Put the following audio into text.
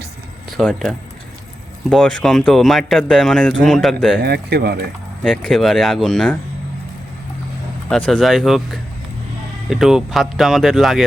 6টা। বয়স কম তো, মাইরটার দেয় মানে ঝুমুর ডাক দেয়। একেবারে। একেবারে আগুন না। আচ্ছা যাই হোক, একটু ফাঁদটা আমাদের লাগে।